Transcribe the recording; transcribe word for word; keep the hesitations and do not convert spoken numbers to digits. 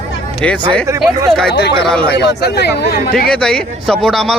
हेच आहे, काहीतरी करायला लागेल. ठीक आहे ताई, सपोर्ट आम्हाला.